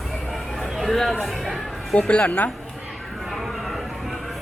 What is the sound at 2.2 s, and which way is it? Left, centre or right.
Speech, left.